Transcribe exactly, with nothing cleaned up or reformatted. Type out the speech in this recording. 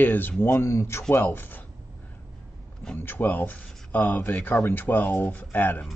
Is one twelfth, one twelfth of a carbon twelve atom.